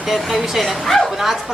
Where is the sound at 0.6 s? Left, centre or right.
Centre.